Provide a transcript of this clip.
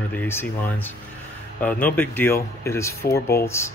The AC lines. No big deal. It is 4 bolts.